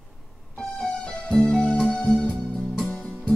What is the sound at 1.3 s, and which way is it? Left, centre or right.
Music, centre.